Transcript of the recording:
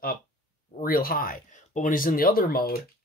up real high. But when he's in the other mode,